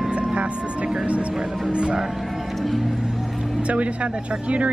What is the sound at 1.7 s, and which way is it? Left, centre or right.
Speech, right.